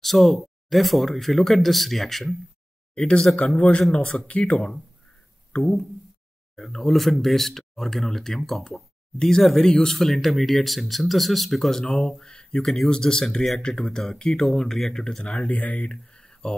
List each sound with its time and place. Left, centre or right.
0.0 s speech: centre
2.9 s speech: centre
6.5 s speech: centre
15.4 s speech: left